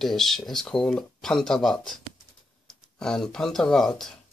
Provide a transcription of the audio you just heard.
Dish is called Panta Bhaat, and Panta Bhaat